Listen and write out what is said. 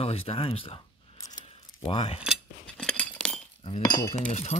All these dimes, though. Why? I mean, this whole thing is tons.